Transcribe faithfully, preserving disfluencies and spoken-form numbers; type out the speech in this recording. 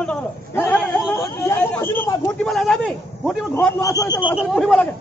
কৈছিলো মই ভোট দিব নাযাবি, ভোট দিব ঘৰত ল'ৰা ছোৱালী আছে, ল'ৰা ছোৱালী পঢ়িব লাগে।